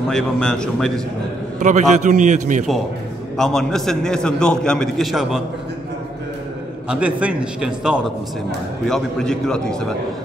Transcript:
Më i vëmendshëm, më i disiplinuar. Prapë ke jetu një jetë mirë. Po. Ama nëse nesër ndodh kiameti, ke çka bën? Andaj thënë shkencëtarët muslimanë, kur japin përgjigje këtyre ateistëve,